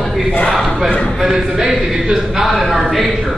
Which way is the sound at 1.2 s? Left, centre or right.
Centre.